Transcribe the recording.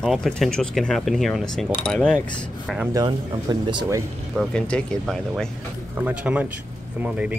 All potentials can happen here on a single 5X. All right, I'm done. I'm putting this away. Broken ticket, by the way. How much? How much? Come on, baby.